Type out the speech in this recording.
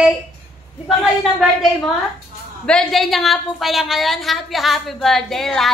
Di ba ngayon ang birthday mo? Birthday niya nga po pala ngayon. Happy, happy birthday.